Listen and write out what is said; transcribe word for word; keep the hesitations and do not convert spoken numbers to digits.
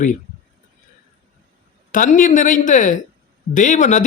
தண்ணீர் நிறைந்த தேவ நதி.